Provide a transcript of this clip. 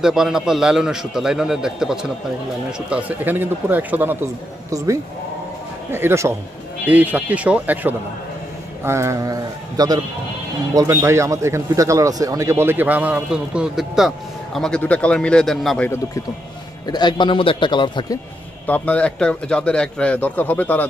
পারেন আপনার লাইলনের সুতা, লাইলনের দেখতে পাচ্ছেন আপনার এখানে লাইলনের সুতা আছে। এখানে কিন্তু পুরো 100 দানা তসবি, এটা সহ, এই সাক্ষী সহ 100 দানা। যাদের বলবেন ভাই আমাদের এখানে দুইটা কালার আছে, অনেকে বলে কি ভাই আমার তো নতুন উদ্যোক্তা, আমাকে দুইটা কালার মিলিয়ে দেন। না ভাই, এটা দুঃখিত, এটা এক বানের মধ্যে একটা কালার থাকে। তো আপনার একটা যাদের এক দরকার হবে তারা।